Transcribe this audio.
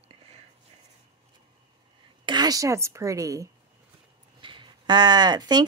Gosh, that's pretty. Thanks.